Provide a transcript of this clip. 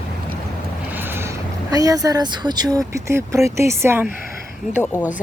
А я зараз хочу піти пройтися до озера.